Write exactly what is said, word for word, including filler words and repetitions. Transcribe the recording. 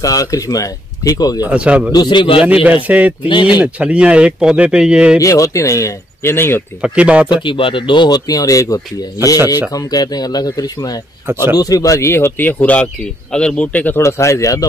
का करिश्मा है, ठीक हो गया। अच्छा, दूसरी बात यानी वैसे तीन छलियां एक पौधे पे ये ये होती नहीं है, ये नहीं होती। पक्की बात है, पक्की बात है। दो होती हैं और एक होती है। ये अच्छा, एक हम कहते हैं अल्लाह का करिश्मा है। अच्छा। और दूसरी बात ये होती है खुराक की, अगर बूटे का थोड़ा साइज ज्यादा।